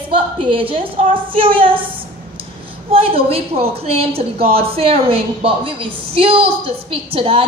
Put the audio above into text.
Facebook pages are furious. Why do we proclaim to be God-fearing, but we refuse to speak to thy